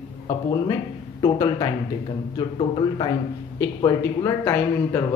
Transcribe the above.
Upon में total time taken. जो total time एक particular time interval.